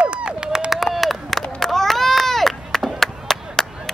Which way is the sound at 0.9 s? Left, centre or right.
Centre.